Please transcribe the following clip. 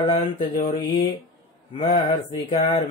अंत जोरई, म हर्षिकार।